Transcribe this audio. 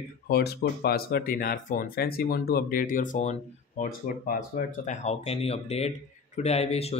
Hotspot password in our phone. Friends, you want to update your phone hotspot password, so how can you update? Today I will show.